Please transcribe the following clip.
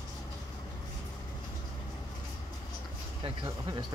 Yeah, 'cause I think there's